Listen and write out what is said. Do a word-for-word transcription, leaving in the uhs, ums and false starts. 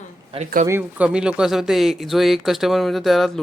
आणि कमी कमी लोक असं ते जो एक कस्टमर मिळतो त्यालाच.